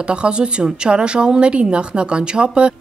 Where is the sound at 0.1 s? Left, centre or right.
Right.